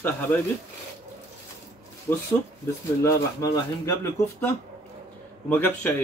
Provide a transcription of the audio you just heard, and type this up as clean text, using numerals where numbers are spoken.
يا حبايبي بصوا، بسم الله الرحمن الرحيم. جاب لي كفته وما جابش عيش.